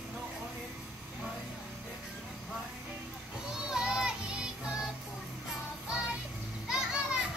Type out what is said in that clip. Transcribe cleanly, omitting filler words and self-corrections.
Ua i ka punawai.